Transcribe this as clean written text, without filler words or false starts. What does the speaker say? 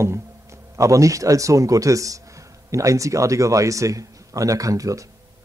Aber nicht als Sohn Gottes in einzigartiger Weise anerkannt wird.